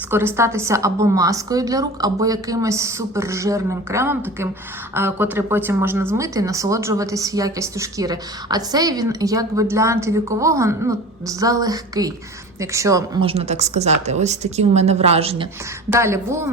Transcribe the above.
Скористатися або маскою для рук, або якимось супержирним кремом, таким, котрий потім можна змити і насолоджуватись якістю шкіри. А цей він якби для антивікового, ну, залегкий, якщо можна так сказати. Ось такі в мене враження. Далі був.